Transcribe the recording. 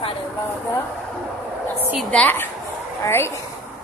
Try to logo. Y'all see that? Alright.